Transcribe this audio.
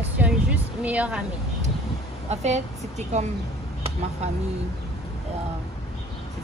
Juste meilleure amie? En fait, c'était comme ma famille.